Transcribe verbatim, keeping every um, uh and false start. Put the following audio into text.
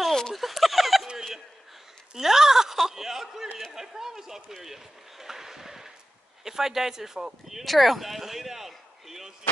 I'll clear you. No! Yeah, I'll clear you. I promise I'll clear you. If I die, it's your fault. True. You're not gonna die. Lay down so you don't see.